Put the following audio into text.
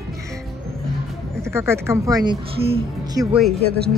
Это какая-то компания Keeway. Я даже не